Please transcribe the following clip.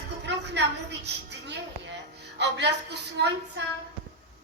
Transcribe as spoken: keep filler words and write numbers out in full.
Próchna mówić dnieje, o blasku słońca.